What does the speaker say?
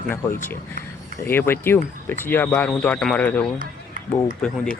હોય છે. એ પત્યું પછી આ બહાર હું તો આટા મારવા હતો, બહુ હું દેખાય.